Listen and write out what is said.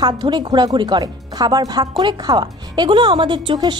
হাত ধরে ঘোরাঘুরি করে, খাবার ভাগ করে খাওয়া, এগুলো আমাদের চোখের।